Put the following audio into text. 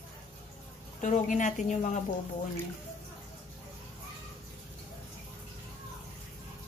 Durugin natin yung mga buo-buo niya.